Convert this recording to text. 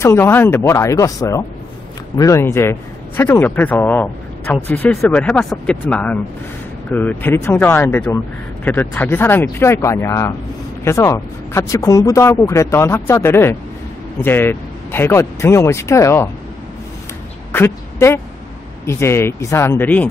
청정하는데 뭘 알겠어요? 물론 이제 세종 옆에서 정치 실습을 해봤었겠지만 그 대리청정하는데 좀 그래도 자기 사람이 필요할 거 아니야. 그래서 같이 공부도 하고 그랬던 학자들을 이제 대거 등용을 시켜요. 그때 이제 이 사람들이